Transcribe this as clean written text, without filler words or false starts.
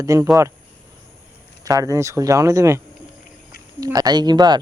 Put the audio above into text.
দিন পর 4 দিন স্কুল যাওনি তুমি? আজ কি বার?